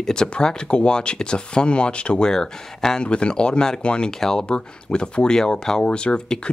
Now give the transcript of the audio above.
It's a practical watch, it's a fun watch to wear, and with an automatic winding caliber with a 40-hour power reserve, it could